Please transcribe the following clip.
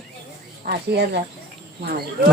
80,000।